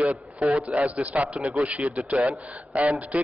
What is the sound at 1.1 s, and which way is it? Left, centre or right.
A man's voice, right.